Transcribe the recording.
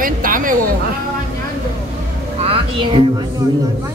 Ventame, vos. Ah, y en el baño.